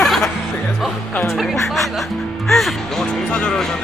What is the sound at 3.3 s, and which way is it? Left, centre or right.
Music, centre.